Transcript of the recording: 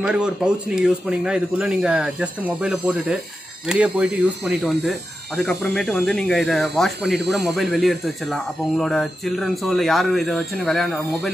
மாதிரி ஒரு பவுச் நீங்கள் யூஸ் பண்ணிங்கன்னா இதுக்குள்ளே நீங்கள் ஜஸ்ட் மொபைலை போட்டுட்டு வெளியே போயிட்டு யூஸ் பண்ணிட்டு வந்து அதுக்கப்புறமேட்டு வந்து நீங்கள் இதை வாஷ் பண்ணிட்டு கூட மொபைல் வெளியே எடுத்து வச்சிடலாம். அப்போ உங்களோட சில்ட்ரன்ஸோ இல்லை யார் இதை வச்சுன்னு விளையாட மொபைல்.